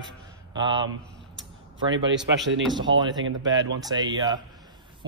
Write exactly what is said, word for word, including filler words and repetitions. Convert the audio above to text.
Um, for anybody especially that needs to haul anything in the bed once a uh,